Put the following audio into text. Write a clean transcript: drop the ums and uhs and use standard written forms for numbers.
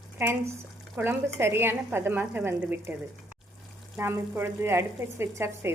Friends, குழம்பு சரியான பதமாக வந்துவிட்டது. நாம் இப்பொழுது அடுப்பை ஸ்விட்ச் ஆஃப் செய்து.